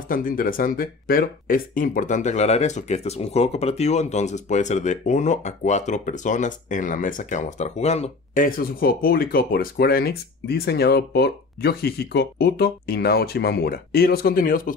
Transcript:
Bastante interesante, pero es importante aclarar eso, que este es un juego cooperativo, entonces puede ser de 1 a 4 personas en la mesa que vamos a estar jugando. Este es un juego publicado por Square Enix, diseñado por Yoshihiko Uto y Nao Shimamura. Y los contenidos pues